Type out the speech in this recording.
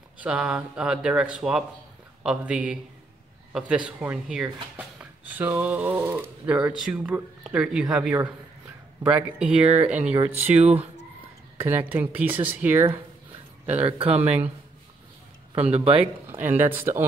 Direct swap of this horn here. So there are two, there you have your bracket here and your two connecting pieces here that are coming from the bike, and that's the